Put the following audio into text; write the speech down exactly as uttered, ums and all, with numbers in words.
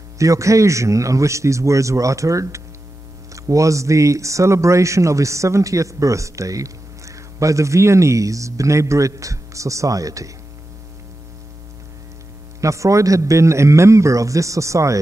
The occasion on which these words were uttered was the celebration of his seventieth birthday by the Viennese B'nai B'rith Society. Now, Freud had been a member of this society.